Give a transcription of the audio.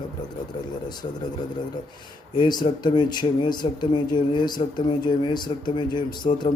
ఏసు రక్తమే జయం, ఏసు రక్తమే జయం, ఏసు రక్తమే జయం, ఏసు రక్తమే జయం. స్తోత్రం.